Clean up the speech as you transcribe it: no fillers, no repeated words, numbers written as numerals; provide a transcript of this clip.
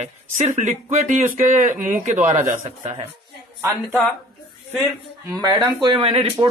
सिर्फ लिक्विड ही उसके मुंह के द्वारा जा सकता है, अन्यथा फिर मैडम को ये मैंने रिपोर्ट।